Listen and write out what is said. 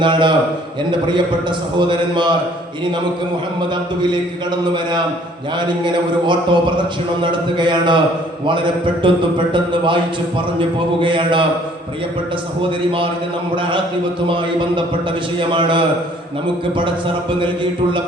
എന്നാണ്. എന്റെ പ്രിയപ്പെട്ട സഹോദരന്മാർ, ഇനി നമുക്ക് മുഹമ്മദ് അബ്ദുവിലേക്ക് കടന്നു വരാം. ഞാനിങ്ങനെ ഒരു ഓട്ടോ പ്രദക്ഷിണം നടത്തുകയാണ്. വളരെ പെട്ടെന്ന് പെട്ടെന്ന് വായിച്ച് പറഞ്ഞു പോവുകയാണ്. പ്രിയപ്പെട്ട സഹോദരിമാർ, ഇത് നമ്മുടെ ആഖിബത്തുമായി ബന്ധപ്പെട്ട വിഷയമാണ്. നമുക്ക് പടച്ച റബ്ബ് നൽകിയിട്ടുള്ള